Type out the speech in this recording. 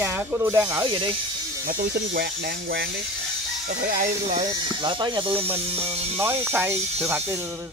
Nhà của tôi đang ở vậy đi, mà tôi sinh hoạt đàng hoàng đi, có thể ai lại tới nhà tôi mình nói sai sự thật đi.